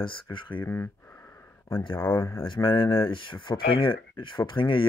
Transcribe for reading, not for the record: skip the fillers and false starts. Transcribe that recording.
S geschrieben. Und ja, ich meine, ich verbringe.